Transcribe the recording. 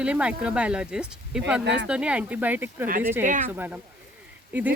Microbiologist. ఈ ఫంగస్తోని antibiotic produce చేయొచ్చు మనం. ఇది.